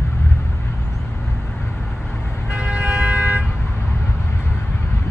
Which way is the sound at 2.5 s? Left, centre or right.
Centre.